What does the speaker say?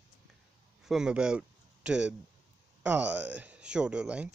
From about shoulder length.